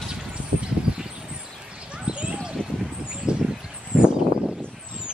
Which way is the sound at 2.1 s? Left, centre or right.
Right.